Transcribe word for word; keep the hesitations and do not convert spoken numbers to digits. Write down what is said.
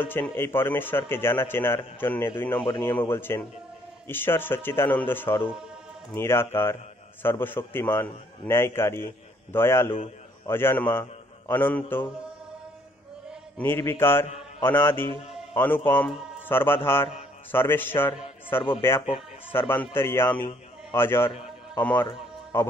বলছেন এই পরমেশ্বরকে জানা চেনার জন্যে দুই নম্বর নিয়মে বলছেন, ঈশ্বর সচ্চিদানন্দ স্বরূপ, নিরাকার, সর্বশক্তিমান, ন্যায়কারী, দয়ালু, অজন্মা, অনন্ত, নির্বিকার, অনাদি, অনুপম, সর্বাধার, সর্বেশ্বর, সর্বব্যাপক, সর্বান্তর্যামী, অজর, অমর।